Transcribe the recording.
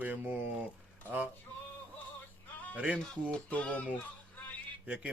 Ринку оптовому, яким.